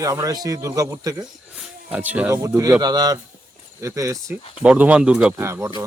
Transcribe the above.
আমরা এসেছি দুর্গাপুর থেকে। আচ্ছা, দুর্গাপুর থেকে দাদার এতে এসেছি, বর্ধমান দুর্গাপুর। হ্যাঁ, বর্ধমান।